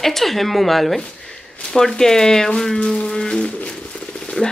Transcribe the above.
Esto es muy malo, ¿eh? Porque...